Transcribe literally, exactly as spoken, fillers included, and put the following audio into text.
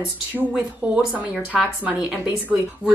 To withhold some of your tax money and basically